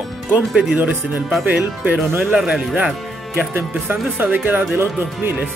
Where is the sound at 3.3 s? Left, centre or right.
Right.